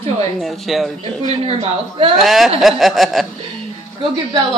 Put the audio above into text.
Toy. No, she always does. And put it in her mouth. Go get Bella.